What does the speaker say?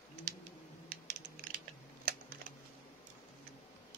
(no speech)